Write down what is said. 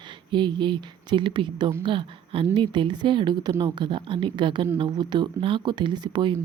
ఏయ్ ఏయ్ చిలిపి దొంగ, అన్నీ తెలిసే అడుగుతున్నావు కదా అని గగన్ నవ్వుతూ, నాకు తెలిసిపోయింది.